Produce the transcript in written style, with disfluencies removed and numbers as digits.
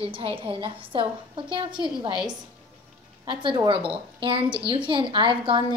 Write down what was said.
Didn't tie it tight enough. So look how cute, you guys. That's adorable. And you can, I've gone